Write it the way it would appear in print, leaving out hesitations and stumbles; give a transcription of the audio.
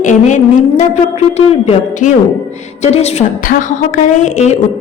এনে নিম্ন প্ৰকৃতিৰ ব্যক্তিয়েও যদি শ্ৰদ্ধা সহকাৰে এই।